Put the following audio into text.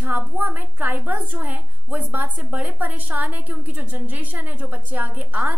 झाबुआ में ट्राइबल्स जो हैं वो इस बात से बड़े परेशान है कि उनकी जो जनरेशन है, जो बच्चे आगे आ